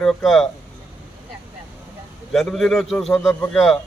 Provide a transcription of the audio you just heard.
యొక్క జన్మదినోత్సవం సందర్భంగా.